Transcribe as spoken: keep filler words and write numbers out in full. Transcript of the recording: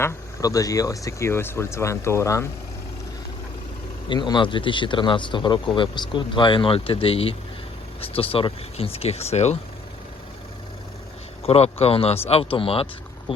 В продажі є ось такий ось Volkswagen Touran. Він у нас дві тисячі тринадцятого року випуску, два нуль T D I, сто сорок кінських сил. Коробка у нас автомат.